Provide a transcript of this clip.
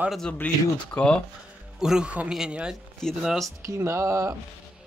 Bardzo bliziutko uruchomienia jedenastki na.